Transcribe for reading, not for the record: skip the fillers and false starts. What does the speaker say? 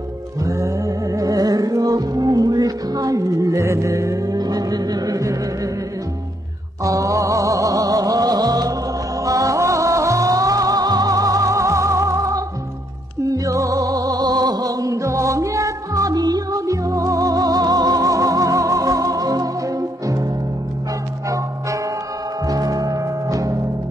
외로움을 달래네. 아, 명동의 밤이여.